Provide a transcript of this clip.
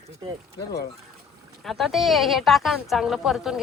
आता ते हे टाका आणि चांगलं परतून.